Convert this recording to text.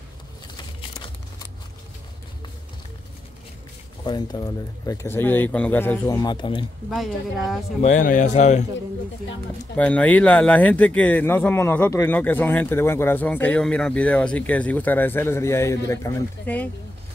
$40 para que se ayude ahí con lo que hace su mamá también. Vaya, gracias. Bueno, ya sabe. Bueno, ahí la gente que no somos nosotros, sino que son gente de buen corazón, que ellos miran el video, así que si gusta agradecerles sería a ellos directamente. Sí.